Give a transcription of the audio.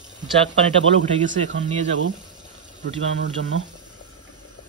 যাক, পানিটা বলক উঠে গেছে, এখন নিয়ে যাব রুটি বানানোর জন্য।